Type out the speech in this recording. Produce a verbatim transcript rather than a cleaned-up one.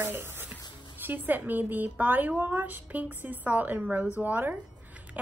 Right. She sent me the body wash, pink sea salt, and rose water.